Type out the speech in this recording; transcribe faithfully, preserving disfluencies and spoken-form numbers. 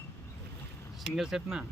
Single set না।